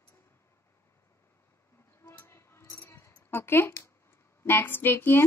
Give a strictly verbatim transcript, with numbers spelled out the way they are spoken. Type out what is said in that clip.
Okay, next देखिए।